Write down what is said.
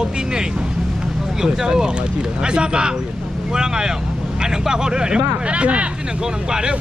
丁的，用这好无？爱300，无人爱哦，爱200块了， 200，这2块200了。